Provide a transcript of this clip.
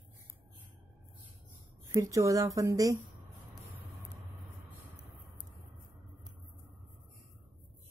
फिर 14 फंदे।